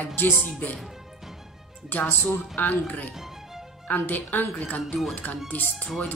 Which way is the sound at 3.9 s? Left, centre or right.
Left.